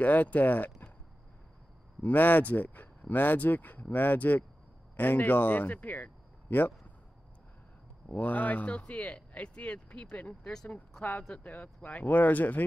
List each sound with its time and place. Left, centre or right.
0.0 s speech: left
2.0 s speech: left
8.1 s speech: left